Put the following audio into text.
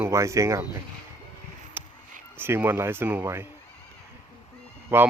โนไวท์เสียงงามเลย เสียงม่วนหลายสโนไวท์ ว้าว